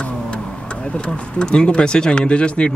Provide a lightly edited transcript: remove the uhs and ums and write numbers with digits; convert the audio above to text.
इनको पैसे चाहिए, they just need.